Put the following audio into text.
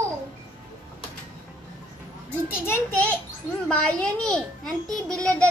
Jentik-jentik. Bahaya ni. Nanti bila dah